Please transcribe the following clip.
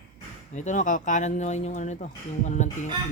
Ito no, kanan naman yung ano nito, yung ano ng tingin.